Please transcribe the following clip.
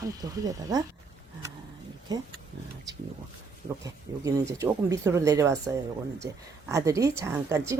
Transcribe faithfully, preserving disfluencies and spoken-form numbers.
황토 흙에다가 아, 이렇게 아, 지금 요거 이렇게 여기는 이제 조금 밑으로 내려왔어요. 요거는 이제 아들이 잠깐 찍어.